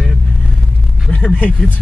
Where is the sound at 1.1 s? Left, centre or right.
Left.